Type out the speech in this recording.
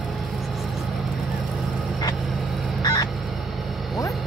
What?